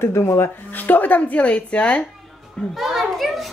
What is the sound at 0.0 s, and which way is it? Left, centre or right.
Speech, left.